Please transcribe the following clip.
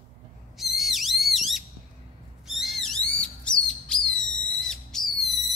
(no speech)